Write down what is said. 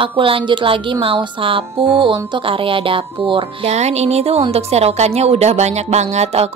Aku lanjut lagi mau sapu untuk area dapur. Dan ini tuh untuk serokannya udah banyak banget.